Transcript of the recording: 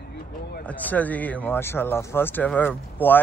अच्छा जी माशाल्लाह, first ever boy.